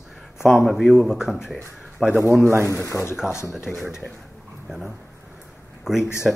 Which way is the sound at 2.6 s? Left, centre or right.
Left.